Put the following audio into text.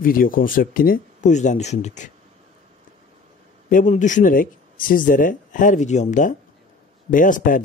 Video konseptini bu yüzden düşündük. Ve bunu düşünerek sizlere her videomda beyaz perde.